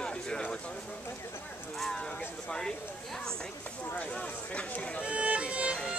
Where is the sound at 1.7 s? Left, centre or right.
Centre.